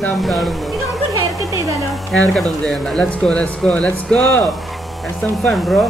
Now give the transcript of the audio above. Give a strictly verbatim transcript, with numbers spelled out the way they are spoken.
നാം കാണുന്നു. ഇത് നമുക്കൊരു ഹെയർ കട്ട് ചെയ്താലോ? ഹെയർ കട്ട് ഒന്നും ചെയ്യണ്ട. Let's go, let's go, let's go, have some fun, bro.